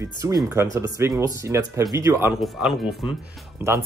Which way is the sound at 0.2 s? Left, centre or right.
Centre.